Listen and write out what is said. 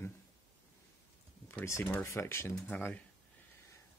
You probably see my reflection. Hello.